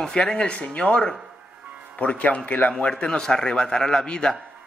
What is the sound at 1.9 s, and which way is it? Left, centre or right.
A man's voice, left.